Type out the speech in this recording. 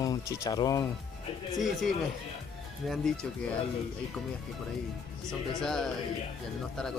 Chicharrón. Sí, me han dicho que hay comidas que por ahí son pesadas y al no estar acostumbrado.